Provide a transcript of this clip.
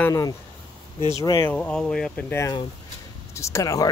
Down on this rail all the way up and down. It's just kind of hard.